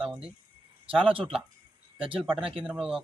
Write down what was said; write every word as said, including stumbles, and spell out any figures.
ఉంది. చాలా చోట్ల గజ్వేల్ పట్టణ కేంద్రంలో.